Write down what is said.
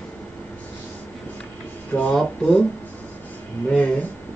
में।